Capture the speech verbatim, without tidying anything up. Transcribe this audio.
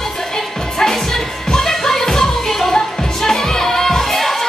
It's an invitation. When they play a song, get on up and shake it.